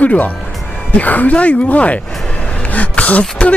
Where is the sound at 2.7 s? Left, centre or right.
Left.